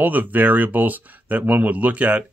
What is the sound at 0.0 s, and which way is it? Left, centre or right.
Speech, right.